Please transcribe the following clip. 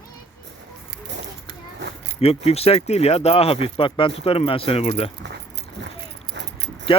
Yok, yüksek değil ya, daha hafif. Bak ben tutarım ben seni burada. Gel.